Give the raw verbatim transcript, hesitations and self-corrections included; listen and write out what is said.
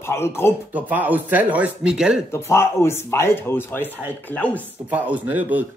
Paul Krupp. Der Pfarrer aus Zell heißt Miguel. Der Pfarrer aus Waldhaus heißt halt Klaus. Der Pfarrer aus Neuenburg.